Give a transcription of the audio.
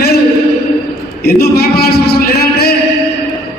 లేదు. ఎందుకు భయపడాల్సిన అవసరం లేదంటే,